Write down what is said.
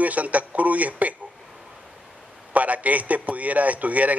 De Santa Cruz y Espejo, para que éste pudiera estudiar en